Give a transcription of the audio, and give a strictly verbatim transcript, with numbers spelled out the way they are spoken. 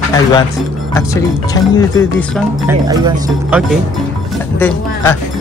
I want. Actually, can you do this one? And I want to. Okay. And then, ah.